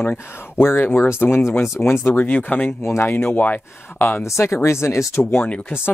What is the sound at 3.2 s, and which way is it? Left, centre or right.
Speech, left.